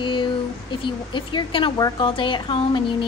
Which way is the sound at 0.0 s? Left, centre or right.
Centre.